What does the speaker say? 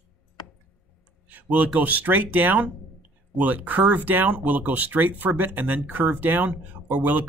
Will it go straight down? Will it curve down? Will it go straight for a bit and then curve down? Or will it